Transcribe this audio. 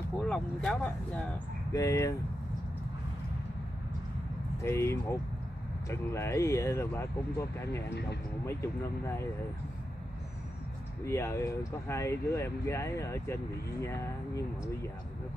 Của lòng cháu đó. Dạ. Cái thì một tuần lễ vậy là bà cũng có cả ngàn đồng mấy chục năm nay rồi. Bây giờ có hai đứa em gái ở trên Virginia, nhưng mà bây giờ nó.